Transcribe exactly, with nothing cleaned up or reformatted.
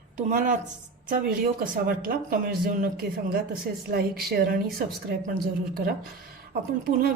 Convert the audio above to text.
तुम्हाला आजचा व्हिडिओ कसा वाटला कमेंट्स देऊन नक्की सांगा. तसेच लाईक, शेअर आणि सबस्क्राईब पण जरूर करा. आपण पुन्हा.